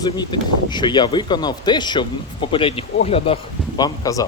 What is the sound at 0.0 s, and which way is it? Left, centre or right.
Speech, centre.